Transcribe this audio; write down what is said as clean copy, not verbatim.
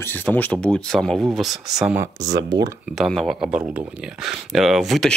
Тому, что будет самовывоз, самозабор данного оборудования. Вытащить.